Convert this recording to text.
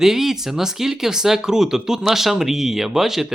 Дивіться, наскільки все круто. Тут наша мрія, бачите?